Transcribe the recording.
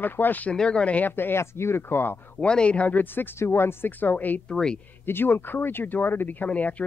A question, they're going to have to ask you to call. 1-800-621-6083. Did you encourage your daughter to become an actress?